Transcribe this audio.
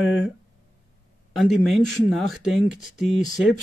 An die Menschen nachdenkt, die selbst